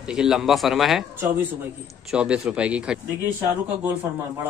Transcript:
देखिए लंबा फर्मा है, 24 रुपए की। 24 रुपए की। देखिए शाहरुख का गोल फर्मा बड़ा।